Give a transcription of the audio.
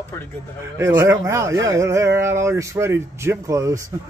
Pretty good that way. It'll air them out. Yeah, it'll air out all your sweaty gym clothes.